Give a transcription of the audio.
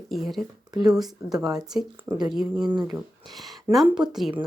Y плюс 20 дорівнює 0. Нам потрібно